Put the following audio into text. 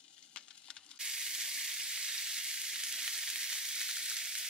(no speech)